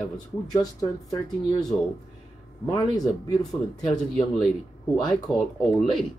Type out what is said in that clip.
Evans, who just turned 13 years old. Marley is a beautiful, intelligent young lady who I call Old Lady.